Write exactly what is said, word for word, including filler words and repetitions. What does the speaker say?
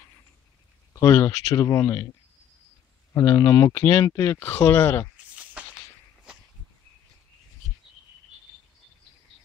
Koźlarz czerwony. Ale namoknięty jak cholera.